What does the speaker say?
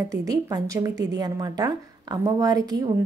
తిథి పంచమి తిథి అనమాట. అమ్మవారికి.